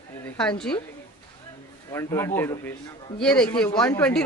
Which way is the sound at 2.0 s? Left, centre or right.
Centre.